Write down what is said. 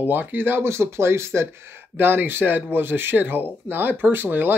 Milwaukee. That was the place that Donnie said was a shithole. Now, I personally like